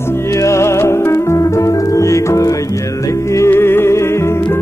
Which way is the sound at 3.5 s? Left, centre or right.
Left.